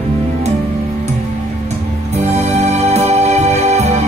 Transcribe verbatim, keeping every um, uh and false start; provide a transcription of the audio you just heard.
(no speech)